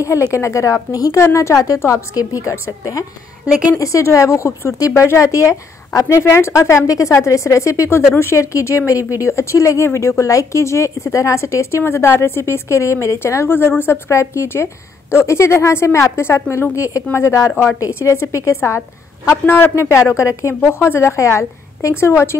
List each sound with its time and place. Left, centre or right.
0.3 s speech: left
0.9 s a woman's voice: left
1.2 s speech: left
2.4 s a woman's voice: left
2.8 s a woman's voice: left
19.4 s a woman's voice: left
21.2 s a woman's voice: left